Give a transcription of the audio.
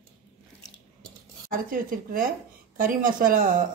அரைச்சி வச்சுருக்கிற கறி மசாலா.